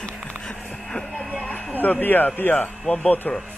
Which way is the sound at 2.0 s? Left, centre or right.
Left.